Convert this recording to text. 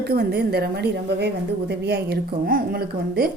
வந்து இந்த ரெமடி ரொம்பவே வந்து உதவியாக இருக்கும். உங்களுக்கு வந்து.